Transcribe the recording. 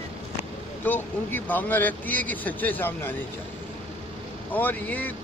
तो उनकी भावना रहती है कि सच्चाई सामने आनी चाहिए। और ये।